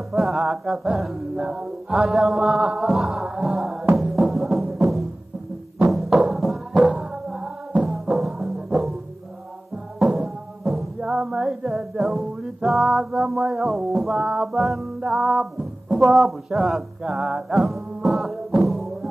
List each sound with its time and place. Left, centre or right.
0.1 s music: centre
1.4 s mantra: centre
2.9 s a sound: centre
3.9 s music: centre
6.7 s music: centre
7.0 s music: centre
8.5 s music: centre
9.9 s music: centre
11.0 s music: centre
14.3 s mantra: centre
16.2 s music: centre